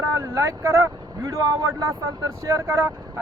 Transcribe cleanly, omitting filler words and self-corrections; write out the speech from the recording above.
Like करा, video आवडला असाल तर शेअर करा.